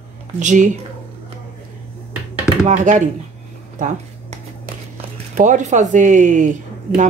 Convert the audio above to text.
de margarina, tá? Pode fazer na